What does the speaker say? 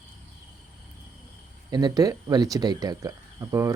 എന്നിട്ട് വലിച്ച് ടൈറ്റാക്കുക. അപ്പോൾ